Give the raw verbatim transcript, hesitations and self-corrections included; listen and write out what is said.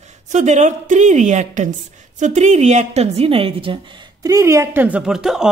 So there are three reactants. So three ரியாக்டன்ஸையும் நான் எழுதிட்டேன். Three ரியாக்டன்ஸை பொறுத்து.